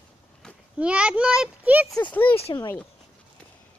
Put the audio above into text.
Ни одной птицы слышимой.